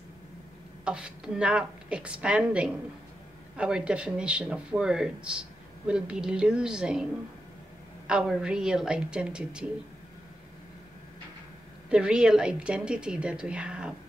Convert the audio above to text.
Of not expanding our definition of words, we'll be losing our real identity. The real identity that we have.